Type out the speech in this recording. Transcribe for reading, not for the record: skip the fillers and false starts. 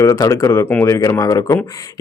தடுக்கிறதுக்கும் உதவிகரமாக இருக்கும்.